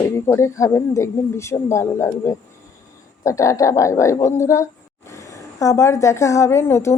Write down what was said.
তৈরি করে খাবেন, দেখবেন ভীষণ ভালো লাগবে। তা tata, bye bye বন্ধুরা, আবার দেখা হবে নতুন।